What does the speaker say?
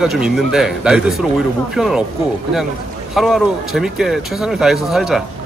좀 있는데 나이 들수록 오히려 목표는 없고 그냥 하루하루 재밌게 최선을 다해서 살자.